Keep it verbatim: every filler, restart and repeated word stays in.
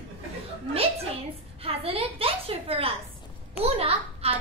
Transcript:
Mittens has an adventure for us. Una.